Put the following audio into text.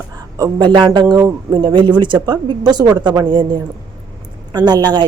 വല്ലാണ്ടങ്ങ് പിന്നെ വെല്ലുവിളിച്ചപ്പോൾ big boss കൊടുത്ത പണി തന്നെയാണ്. നല്ല കാര്യം.